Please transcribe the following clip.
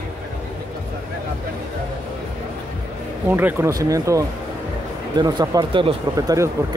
Un reconocimiento de nuestra parte a los propietarios porque